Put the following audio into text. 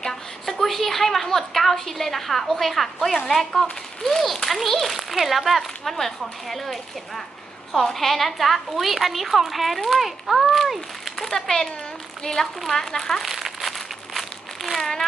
สกูชี่ให้มาทั้งหมด 9 ชิ้นเลยนะคะ โอเคค่ะ ก็อย่างแรกก็นี่ อันนี้เห็นแล้วแบบมันเหมือนของแท้เลย เขียนว่าของแท้นะจ๊ะ อุ๊ย อันนี้ของแท้ด้วยโอ้ย ก็จะเป็นลีลาคุมะนะคะ นี่นะน่า